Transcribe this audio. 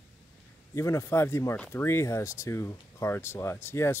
Even a 5D Mark III has two card slots. Yes,